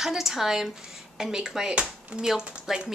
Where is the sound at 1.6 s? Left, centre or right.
Right.